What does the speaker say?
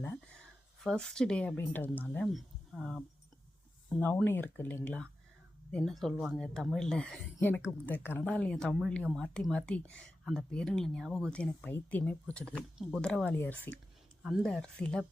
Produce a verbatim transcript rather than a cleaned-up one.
First day அப்படின்றதுனால நவுனே இருக்குது இல்லைங்களா, என்ன சொல்லுவாங்க தமிழில்? எனக்கு இந்த கன்னடாலையும் தமிழ்லையும் மாற்றி மாற்றி அந்த பேருங்களை ஞாபகம் வச்சு எனக்கு பைத்தியமே பிடிச்சிடுது. குதிரைவாலி அரிசி, அந்த அரிசியில்.